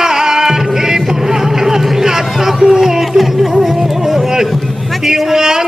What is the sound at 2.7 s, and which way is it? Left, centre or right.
Music, centre.